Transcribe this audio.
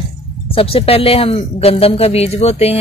सबसे पहले हम गंदम का बीज बोते हैं।